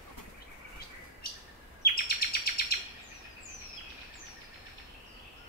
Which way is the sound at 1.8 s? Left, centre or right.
Left.